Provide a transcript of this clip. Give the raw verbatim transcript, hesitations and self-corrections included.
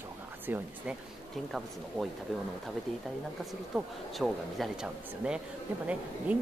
が強いんですね。添加物の多い食べ物を食べていたりなんかすると腸が乱れちゃうんですよね。でもね、元